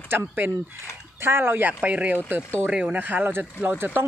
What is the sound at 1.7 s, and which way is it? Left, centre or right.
Speech, right.